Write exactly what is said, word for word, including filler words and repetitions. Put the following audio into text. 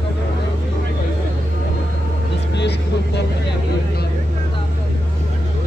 Do zmierzchu.